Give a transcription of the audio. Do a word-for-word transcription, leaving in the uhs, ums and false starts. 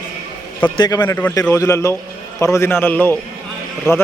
ప్రత్యేకమైనటువంటి రోజులలో, పర్వదినాలలో రథ.